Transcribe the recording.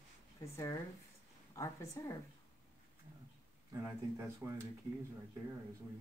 Preserve our preserve. And I think that's one of the keys right there is we